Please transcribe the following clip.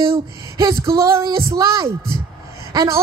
His glorious light. And